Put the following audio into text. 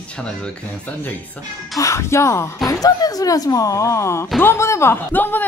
귀찮아서 그냥 싼 적 있어? 아, 야, 말도 안 되는 소리 하지 마. 너 한번 해봐. 너 한번.